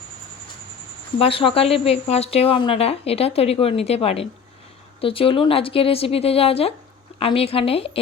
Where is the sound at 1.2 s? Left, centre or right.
Left.